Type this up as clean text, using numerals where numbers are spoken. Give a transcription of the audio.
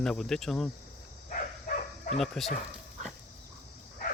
있나 본데 저는 눈앞에서.